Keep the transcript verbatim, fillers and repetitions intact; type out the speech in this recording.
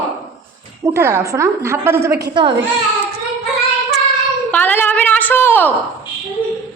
উঠে দাঁড়াও শোনা, হাত পা ধুতে হবে, খেতে হবে। পালালে হবে না, আসো।